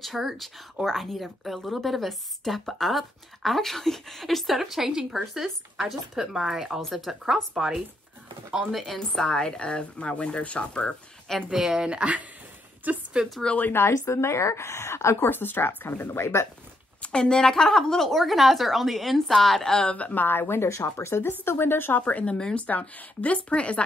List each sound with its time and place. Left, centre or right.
0.0 s a woman's voice: centre
8.7 s a woman's voice: centre
9.2 s speech: left
11.5 s speech: centre
12.9 s a woman's voice: right
13.5 s speech: left
14.1 s speech: left
16.1 s speech: left
17.0 s a woman's voice: left
19.9 s speech: left
20.2 s speech: left
21.9 s speech: left
22.7 s speech: left